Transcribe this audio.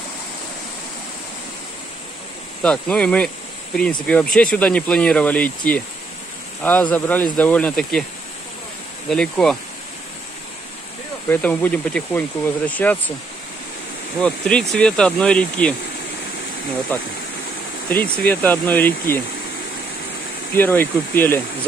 Так, ну и мы, в принципе, вообще сюда не планировали идти, а забрались довольно-таки далеко. Поэтому будем потихоньку возвращаться. Вот, три цвета одной реки. Ну, вот так вот. Три цвета одной реки. В первой купели.